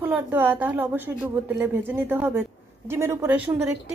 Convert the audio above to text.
Floor দেওয়া, তাহলে অবশ্যই ডুবো তেলে ভেজে নিতে হবে। ডিমের উপরে সুন্দর একটি